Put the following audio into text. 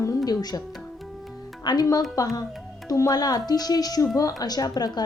म्हणून देऊ शकता. आणि मग पहा, तुम्हाला अतिशय शुभ अशा प्रकार.